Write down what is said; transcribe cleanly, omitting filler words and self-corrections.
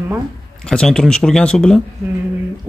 Qachon turmush qurgansiz u bilan?